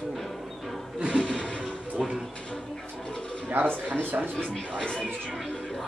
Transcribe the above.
Rudel. Ja, das kann ich ja nicht wissen. Da ist ja nicht.